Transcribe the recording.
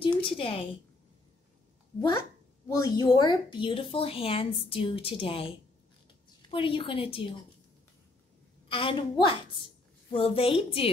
Do today? What will your beautiful hands do today? What are you going to do? And what will they do?